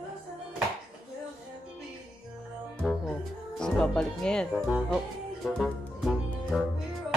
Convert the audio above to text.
Oh, so babalik niya yan. Oh.